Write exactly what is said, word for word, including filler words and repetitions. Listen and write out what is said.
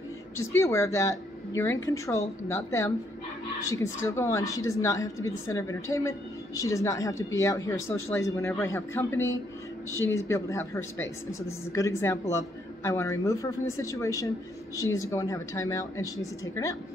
Just be aware of that. You're in control, not them. She can still go on. She does not have to be the center of entertainment. She does not have to be out here socializing whenever I have company. She needs to be able to have her space. And so this is a good example of, I want to remove her from the situation. She needs to go and have a timeout, and she needs to take her nap.